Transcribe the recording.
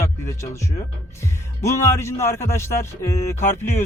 Sıcaklığıyla çalışıyor. Bunun haricinde arkadaşlar, CarPlay.